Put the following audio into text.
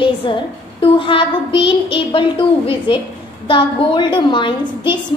Pleasure to have been able to visit the gold mines this.